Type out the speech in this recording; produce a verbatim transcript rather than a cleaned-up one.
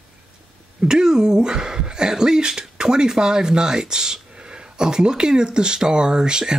Do at least twenty-five nights of looking at the stars and